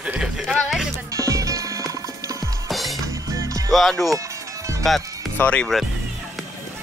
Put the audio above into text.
Waduh, cut. Sorry, Brad.